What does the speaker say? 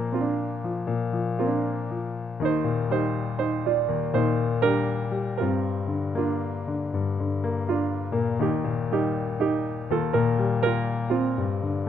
(no speech)